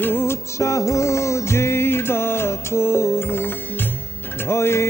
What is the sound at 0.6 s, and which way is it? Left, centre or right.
Music, left.